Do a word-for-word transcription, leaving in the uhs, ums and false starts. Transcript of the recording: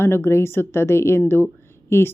ಅನುಗ್ರಹಿಸುತ್ತದೆ ಎಂದು ಈ.